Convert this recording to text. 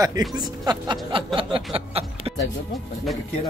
Is that good, bro? Like a kid.